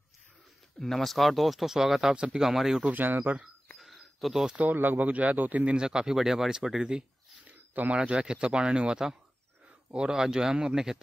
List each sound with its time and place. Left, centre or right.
0.7 s speech: centre
2.1 s speech: centre
2.4 s speech: centre
2.9 s a man's voice: right
3.7 s cricket: centre
4.6 s a man's voice: right
5.7 s speech: centre
7.4 s a sound: right
7.9 s speech: right